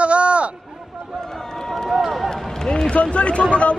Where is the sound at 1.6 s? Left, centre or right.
Centre.